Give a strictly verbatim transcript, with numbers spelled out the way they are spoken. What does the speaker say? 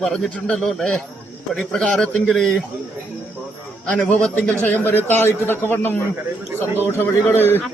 പറഞ്ഞിട്ടുണ്ടല്ലോ അല്ലേ? വഴിപ്രകാരത്തെങ്കിലേ അനുഭവത്തിങ്കിൽ ക്ഷയം വരുത്താതിട്ട് തക്കവണ്ണം സന്തോഷ വഴികള്.